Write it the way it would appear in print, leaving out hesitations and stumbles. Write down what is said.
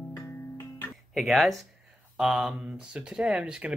Hey guys, so today I'm just going to